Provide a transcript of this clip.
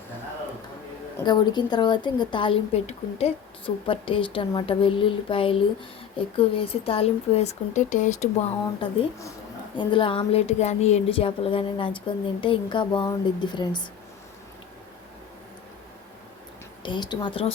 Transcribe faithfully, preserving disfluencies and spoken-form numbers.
ఇంకా ఉడికిన తర్వాత ఇంకా తాలింపు పెట్టుకుంటే సూపర్ టేస్ట్ అనమాట. వెల్లుల్లిపాయలు ఎక్కువ వేసి తాలింపు వేసుకుంటే టేస్ట్ బాగుంటుంది. ఇందులో ఆమ్లెట్ కానీ ఎండు చేపలు కానీ నంచుకొని తింటే ఇంకా బాగుండిద్ది ఫ్రెండ్స్. టేస్ట్ మాత్రం.